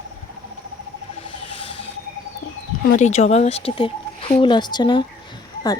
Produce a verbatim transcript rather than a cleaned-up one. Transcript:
আমার এই জবা গাছটিতে ফুল আসছে না, আর।